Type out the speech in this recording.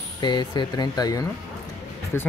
PS31. Este es